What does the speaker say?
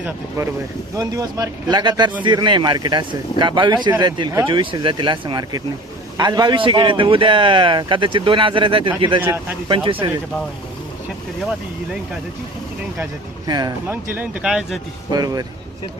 जाते. बरोबर. 2 दिवस मार्केट. लगातार स्थिर नाही मार्केट असं का 2200 जातील का 2400 जातील असं मार्केट नाही. आज 2200 गेले तर उद्या कदाचित 2000 जातील, कदाचित 2500 जातील. भाव आहे. शेतकरी जेव्हा ती लाईन काय जाती, पुढची लाईन काय जाती, मागची लाईन तर काय जाती. बरोबर. शेतकरी.